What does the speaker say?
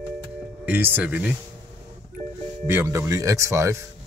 E70, BMW X5.